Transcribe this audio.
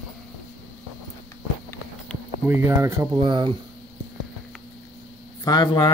We got a couple of 5-line.